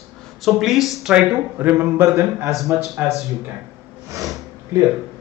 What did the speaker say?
So please try to remember them as much as you can. Clear?